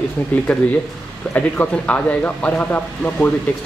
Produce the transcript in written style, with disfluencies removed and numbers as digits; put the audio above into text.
इसमें क्लिक कर दीजिए तो एडिट का ऑप्शन आ जाएगा और यहाँ पे आप अपना कोई भी टेक्स्ट